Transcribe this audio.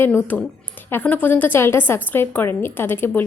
নতুন, এখনও পর্যন্ত চ্যানেলটা সাবস্ক্রাইব করেননি, তাদেরকে বলব।